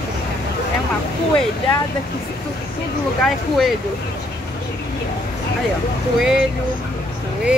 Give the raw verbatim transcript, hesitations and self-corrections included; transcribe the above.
É uma coelhada que tudo, todo lugar é coelho. Aí, ó, coelho, coelho.